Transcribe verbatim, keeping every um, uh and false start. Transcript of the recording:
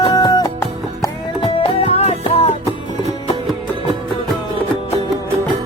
ফেলে আসা দিনগুলো।